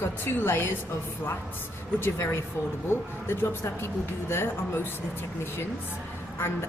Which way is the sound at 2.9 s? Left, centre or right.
Left.